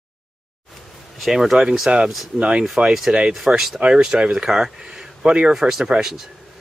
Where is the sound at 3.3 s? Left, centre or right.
Centre.